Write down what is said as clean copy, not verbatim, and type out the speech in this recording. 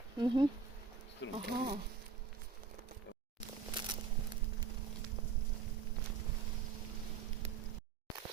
Mhm. Strunt. Aha.